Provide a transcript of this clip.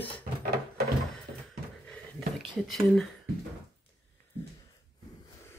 Into the kitchen.